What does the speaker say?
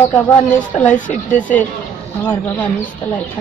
আবার নিচতলায় সিট দিয়েছে, আমার বাবা নিচতলায়।